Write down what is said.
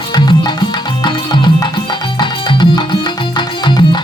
(no speech)